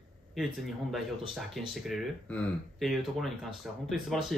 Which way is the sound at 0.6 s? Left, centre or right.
Centre.